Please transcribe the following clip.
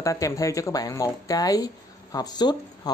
Ta kèm theo cho các bạn một cái hộp sút.